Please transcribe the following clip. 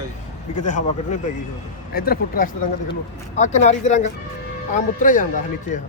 وی کتے ہوا کڈھنی پے گئی ہووے۔ ایدھر فٹ ریسٹ دا رنگ دیکھ لو، آ کناری تے رنگ عام اتریا جاندا نیچے۔